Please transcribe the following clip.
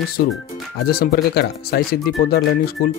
सुरू. आजच संपर्क करा. साई सिद्धी पोद्दार learning school.